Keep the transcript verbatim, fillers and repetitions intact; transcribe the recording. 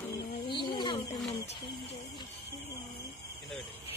వాళ్ళు ఎంత మంచిగా ఎంజాయ్ చేస్తున్నారు.